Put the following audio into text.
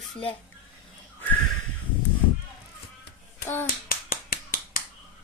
Üfle. Ah.